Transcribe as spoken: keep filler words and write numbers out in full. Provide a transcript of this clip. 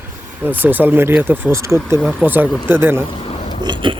Social মিডিয়াতে post করতে বা প্রচার করতে দেয় না।